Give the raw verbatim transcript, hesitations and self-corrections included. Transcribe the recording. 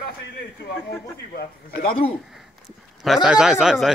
Ai dat drumul. Hai, stai, stai, stai, stai.